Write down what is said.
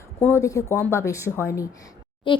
কোনো দিকে কম বা বেশি হয়নি। এই।